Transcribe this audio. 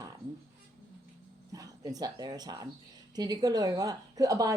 าน เป็นสัตว์เดรัจฉาน ทีนี้ก็เลยว่าคืออบาย